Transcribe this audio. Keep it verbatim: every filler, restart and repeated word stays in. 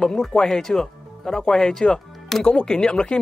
Bấm nút quay hay chưa, nó đã quay hay chưa. Mình có một kỷ niệm là khi.